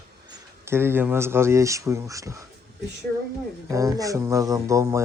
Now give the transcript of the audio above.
Geri gelmez karıya iş buymuşlar. Bir şey olmaz. He, şunlardan dolma.